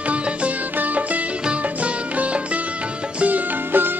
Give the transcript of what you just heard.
(no speech)